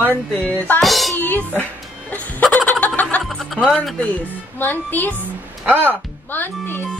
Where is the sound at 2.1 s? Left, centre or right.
Left.